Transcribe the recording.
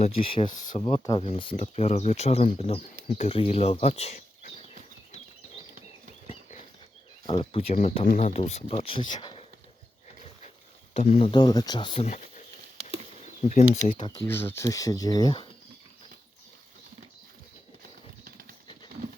Ale dzisiaj jest sobota, więc dopiero wieczorem będą grillować. Ale pójdziemy tam na dół zobaczyć. Tam na dole czasem więcej takich rzeczy się dzieje.